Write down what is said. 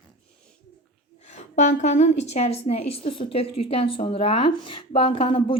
Bankanın içərisinə isti su tökdükdən sonra bankanı bu